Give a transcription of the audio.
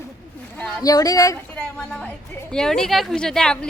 एवढी काय खुश होते आपली.